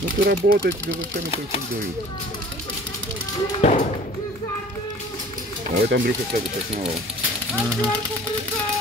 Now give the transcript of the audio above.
Ну ты работай, тебе зачем это все дают? А это Андрюха, кстати, сейчас.